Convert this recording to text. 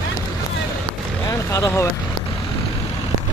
N कादो हबे।